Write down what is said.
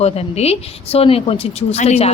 So నేను కొంచెం చూస్తూ.